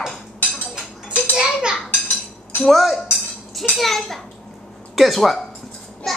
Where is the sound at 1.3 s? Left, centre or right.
Centre.